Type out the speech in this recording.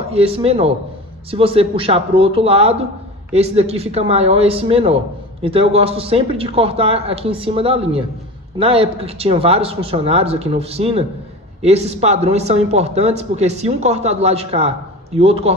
E esse menor. Se você puxar para o outro lado, esse daqui fica maior, esse menor. Então eu gosto sempre de cortar aqui em cima da linha. Na época que tinha vários funcionários aqui na oficina, esses padrões são importantes porque se um cortar do lado de cá e o outro cortar